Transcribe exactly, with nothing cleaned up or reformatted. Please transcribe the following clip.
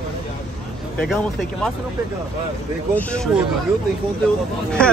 Pegamos take massa ou não pegamos? Tem conteúdo, viu? Tem conteúdo.